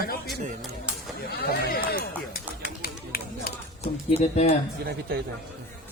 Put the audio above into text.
สมจิตได้แต้ม อยู่ในพี่ใจเลย